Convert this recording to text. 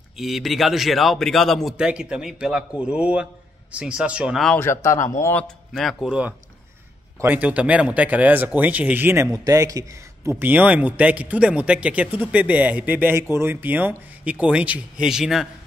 E obrigado geral, obrigado a Mutec também pela coroa, sensacional, já tá na moto, né? A coroa 41 também era Mutec, aliás, a corrente Regina é Mutec, o pinhão é Mutec, tudo é Mutec, aqui é tudo PBR, PBR coroa em pinhão e corrente Regina.